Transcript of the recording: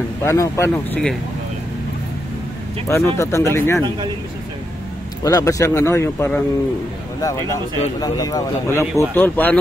Paano? Sige. Paano tatanggalin yan? Tanggalin mo siya, sir. Wala ba siyang ano, yung parang Wala. Walang hiwa, wala. Walang putol? Paano?